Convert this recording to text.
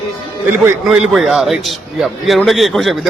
వెళ్ళిపోయి, నువ్వు వెళ్ళిపోయి. రైట్, ఇక ఉండకి ఎక్కువ సేపు.